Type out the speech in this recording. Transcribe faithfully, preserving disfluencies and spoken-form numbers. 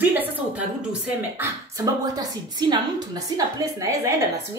Vile sasa utarudi useme, ah, sababu hata si, sina mtu na sina place naweza enda na siwezi.